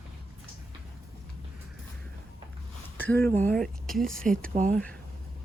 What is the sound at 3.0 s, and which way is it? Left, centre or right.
Speech, centre.